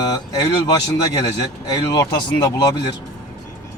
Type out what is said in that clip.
Eylül başında gelecek. Eylül ortasında bulabilir.